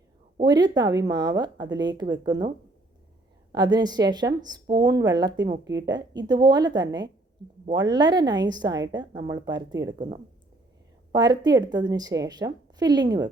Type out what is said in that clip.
ഒരു തവി മാവ് അതിലേക്ക് വെക്കുന്നു. അതിനുശേഷം സ്പൂൺ വെള്ളത്തിൽ മുക്കിയിട്ട് ഇതുപോലെ തന്നെ വളരെ നൈസായിട്ട് നമ്മൾ പരത്തിയെടുക്കുന്നു. പരത്തിയെടുത്തതിന് ശേഷം ഫില്ലിങ് വെക്കും.